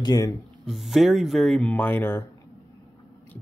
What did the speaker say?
Again, very, very minor.